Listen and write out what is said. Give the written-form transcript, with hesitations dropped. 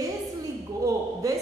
Desligou,